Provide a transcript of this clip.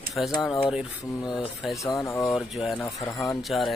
फैज़ान और जो है ना फरहान चाह रहे।